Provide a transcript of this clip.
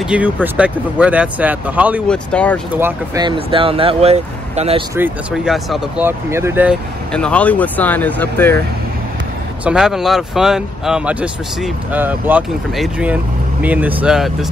To give you a perspective of where that's at, the Hollywood Stars of the Walk of Fame is down that way, down that street. That's where you guys saw the vlog from the other day, and the Hollywood sign is up there. So I'm having a lot of fun. I just received blocking from Adrian. Me and this